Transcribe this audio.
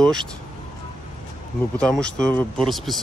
Дождь. Ну, потому что по расписанию.